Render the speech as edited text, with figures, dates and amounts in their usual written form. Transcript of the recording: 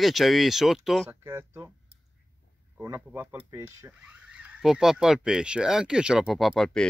Che c'avevi sotto? Sacchetto con una pop-up al pesce. Pop-up al pesce. Anch'io c'ho la pop-up al pesce.